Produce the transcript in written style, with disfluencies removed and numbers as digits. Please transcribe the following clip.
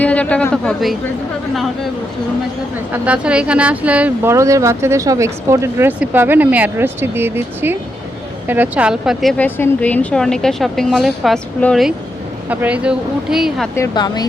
2000 টাকা তো হবেই। আর তাছাড়া এখানে আসলে বড়দের বাচ্চাদের সব এক্সপোর্টেড ড্রেসই পাবেন। আমি অ্যাড্রেসটি দিয়ে দিচ্ছি। এটা হচ্ছে আলফাতিয়া fashion, green Swarnika shopping মলের ফার্স্ট ফ্লোরেই। আপনার এই যে উঠেই হাতের বামেই।